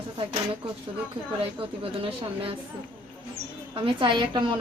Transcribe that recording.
থাকি, অনেক কষ্ট দুঃখে করে এই প্রতিবেদনের সামনে আসছি। আমি চাই একটা মন।